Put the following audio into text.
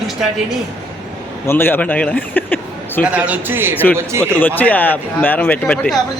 Start అయ్యి ఉంది కాబట్టి అక్కడ కదా, ఆడొచ్చి ఇక్కడికి వచ్చి ఆ బేరం పెట్టబట్టి.